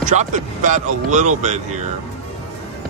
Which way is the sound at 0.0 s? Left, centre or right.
Right.